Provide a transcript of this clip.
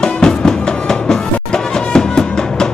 (no speech)